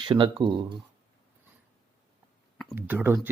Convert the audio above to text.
శిష్యునకు దృఢం.